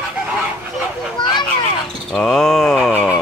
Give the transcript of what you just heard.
Oh.